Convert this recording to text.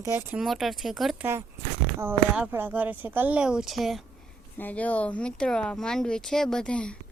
ઘેરથી મોટરથી કરતા, હવે આપણા ઘરેથી કરી લેવું છે. ને જો મિત્રો, આ માંડવી છે બધે.